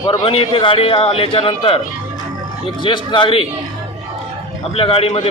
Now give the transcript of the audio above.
परभणी येथे गाडी आल्याच्या नंतर एक ज्येष्ठ नागरिक आपल्या गाडीमध्ये.